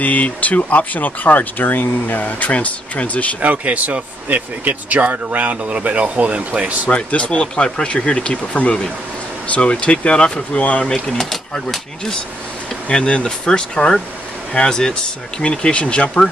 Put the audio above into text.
The two optional cards during transition. Okay, so if it gets jarred around a little bit, it'll hold it in place. Right, this will apply pressure here to keep it from moving. So we take that off if we want to make any hardware changes. And then the first card has its communication jumper.